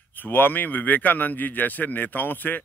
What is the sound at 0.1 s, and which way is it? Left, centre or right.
A man's voice, left.